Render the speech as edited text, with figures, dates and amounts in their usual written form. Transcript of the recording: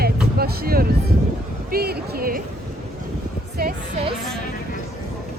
Evet, başlıyoruz. 1, 2. Ses, ses.